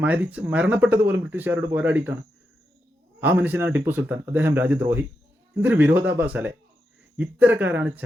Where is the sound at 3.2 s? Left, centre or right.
Centre.